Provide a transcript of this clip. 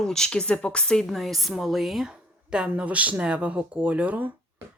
Ручки з епоксидної смоли темно-вишневого кольору.